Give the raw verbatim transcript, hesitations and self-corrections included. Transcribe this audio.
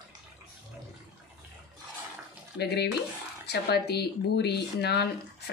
இந்த கிரேவி சப்பாத்தி, பூரி, நான்.